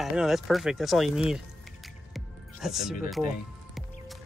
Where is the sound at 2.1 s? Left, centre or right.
Centre.